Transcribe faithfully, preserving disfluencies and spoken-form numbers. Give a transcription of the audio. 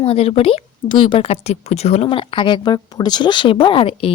আমাদের বাড়ি দুইবার কার্তিক পুজো হলো, মানে আগে একবার পড়েছিল সেবার আর এই।